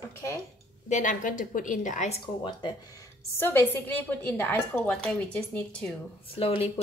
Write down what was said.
Okay, then I'm going to put in the ice cold water. So basically, put in the ice cold water, we just need to slowly put.